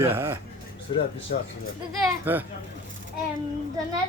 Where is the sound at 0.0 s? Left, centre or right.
Centre.